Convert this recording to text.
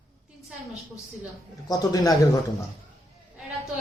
3-4 মাস করছিল। কতদিন আগের ঘটনা? এটা তো।